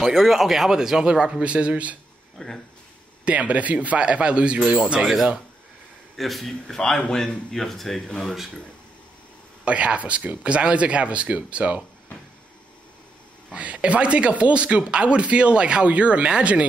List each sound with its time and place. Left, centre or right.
0.0 s speech: centre; by 2.0 s right
2.3 s speech: centre
3.3 s speech: right
5.0 s a man's voice: centre
9.7 s speech: right
13.5 s speech: right